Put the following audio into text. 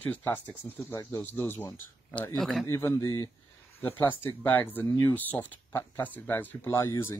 Use plastics and things like those. Those won't. Even the plastic bags, the new soft plastic bags people are using.